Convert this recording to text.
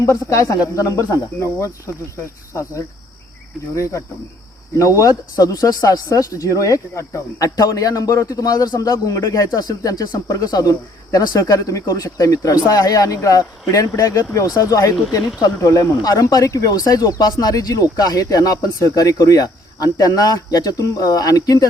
Number काय सांगा, तुमचा नंबर सांगा. 9067660158. 90676601 58. 58 या नंबरवरती तुम्हाला जर समजा घोंगडं घ्यायचं असेल तर त्यांचा संपर्क साधून त्यांना सहकार्य तुम्ही करू शकता मित्रांनो. व्यवसाय आहे आणि पिढ्यानपिढ्यागत व्यवसाय जो आहे तो त्यांनी चालू ठेवलाय म्हणून पारंपरिक व्यवसाय जोपासणारे जी लोक आहेत त्यांना आपण सहकार्य करूया आणि त्यांना याच्यातून आणखीन.